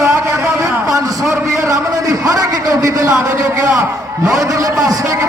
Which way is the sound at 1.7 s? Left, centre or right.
Right.